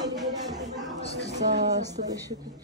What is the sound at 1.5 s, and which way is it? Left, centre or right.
Speech, right.